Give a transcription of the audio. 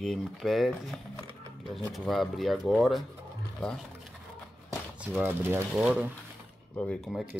Gamepad, que a gente vai abrir agora, tá? A gente vai abrir agora para ver como é que